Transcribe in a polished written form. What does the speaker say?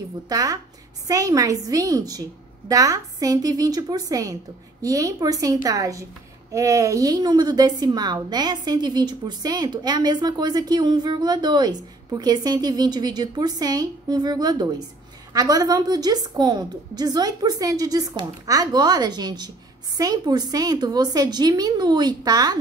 Tá? 100 mais 20 dá 120%. E em porcentagem, e em número decimal, né? 120% é a mesma coisa que 1,2, porque 120 dividido por 100, 1,2. Agora, vamos pro desconto, 18% de desconto. Agora, gente, 100% você diminui, tá?